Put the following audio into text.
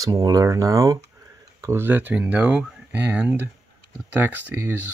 Smaller now. Close that window, and the text is